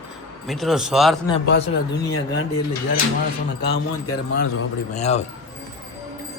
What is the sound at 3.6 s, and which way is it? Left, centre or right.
Speech, left.